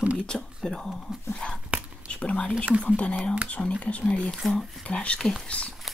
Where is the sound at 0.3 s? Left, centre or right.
Centre.